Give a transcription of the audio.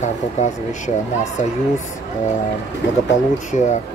Карта, указывающая на союз, благополучие.